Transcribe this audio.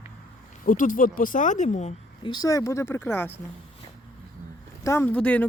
Отут от посадимо, і все, і буде прекрасно. Там будинок.